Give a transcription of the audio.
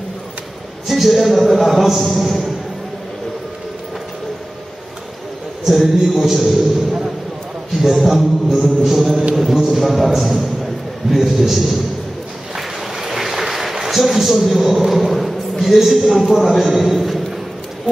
Si j'ai un appel à lancer, c'est de dire aux jeunes qu'il est temps de rejoindre notre grand parti, l'UFDG. Ceux qui sont dehors, qui hésitent encore à venir,